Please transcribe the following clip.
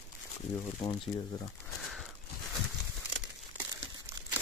कोई और कौन सी है ज़रा।